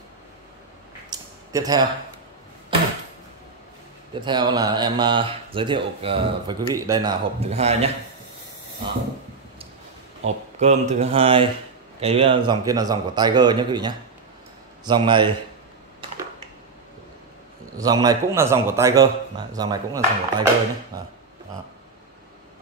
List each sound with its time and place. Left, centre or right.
1.1 s a sound: centre
4.1 s speech: centre
10.2 s speech: right
17.7 s speech: centre